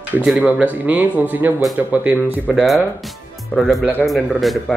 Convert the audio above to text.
Kunci 15 ini fungsinya buat copotin si pedal, roda belakang dan roda depan.